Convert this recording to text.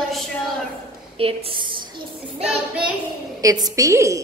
Shirt. It's big. It's big.